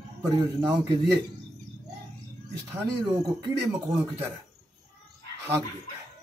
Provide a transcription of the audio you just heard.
परियोजनाओं के लिए स्थानीय लोगों को कीड़े मकोड़ों की तरह हाँक देता है।